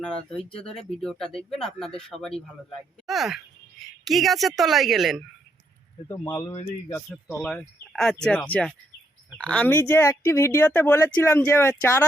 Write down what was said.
আপনারা ধৈর্য ধরে ভিডিওটা দেখবেন, আপনাদের সবারই ভালো লাগবে। হ্যাঁ, কি গাছের তলায় গেলেন? এই তো মালবেরি গাছের তলায়। আচ্ছা আচ্ছা, আমি যে একটি ভিডিওতে বলেছিলাম যে চারা।